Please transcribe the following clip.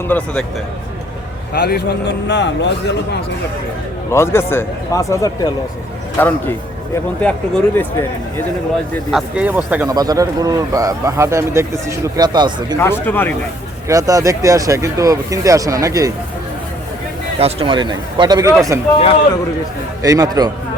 সুন্দর আছে দেখতে। খালি সুন্দর না, লস গেল 5,000 টাকা। লস গেছে? 5,000 টাকা লস আছে। কারণ কি? এখন তো একটা গরু বেচতে পারিনি, এই জন্য লস দিয়ে দিয়ে। আজকে এই অবস্থা কেন বাজারের গরুর হাটে? আমি দেখতেছি শুধু ক্রেতা আছে, কিন্তু কাস্টমারই নাই। ক্রেতা দেখতে আসে কিন্তু কিনতে আসে না নাকি? কাস্টমারই নাই। কয়টা বিক্রি করছেন? একটা গরু বেচতে। এইমাত্র?